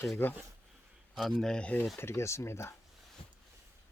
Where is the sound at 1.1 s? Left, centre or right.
Centre.